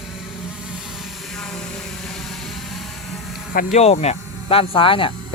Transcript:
คันโยกเนี่ยด้านซ้ายเนี่ย